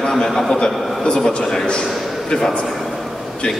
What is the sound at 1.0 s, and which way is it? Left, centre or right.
Speech, left.